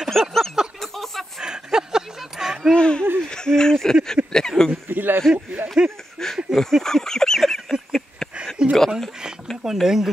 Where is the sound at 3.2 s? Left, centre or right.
Centre.